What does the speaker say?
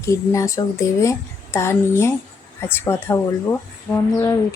কীটনাশক দেবে তা নিয়ে আজ কথা বলবো। বন্ধুরা।